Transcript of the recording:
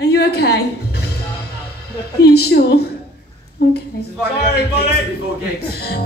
Are you okay? Are you sure? Okay. Sorry, buddy. Before gigs.